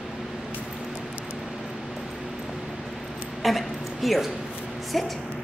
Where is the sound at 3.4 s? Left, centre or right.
Centre.